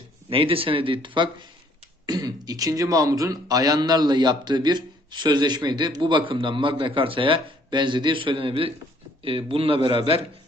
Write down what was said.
Neydi Senedi İttifak? İkinci Mahmud'un ayanlarla yaptığı bir sözleşmeydi. Bu bakımdan Magna Carta'ya benzediği söylenebilir. Bununla beraber